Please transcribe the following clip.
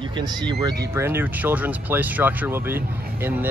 You can see where the brand new children's play structure will be in